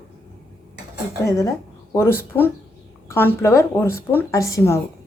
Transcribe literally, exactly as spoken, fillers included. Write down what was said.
இப்போ இதில் ஒரு ஸ்பூன் கார்ன்ஃப்ளவர், ஒரு ஸ்பூன் அரிசி மாவு.